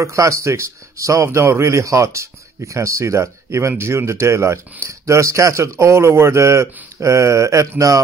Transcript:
Pyroclastics, some of them are really hot. You can see that even during the daylight. They're scattered all over the Etna.